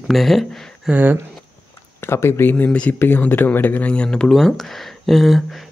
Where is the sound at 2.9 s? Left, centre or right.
Left; by 5.4 s centre.